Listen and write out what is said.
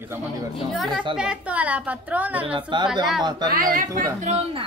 Y yo respeto a la patrona, Pero en la tarde vamos a estar en la aventura. Patrona.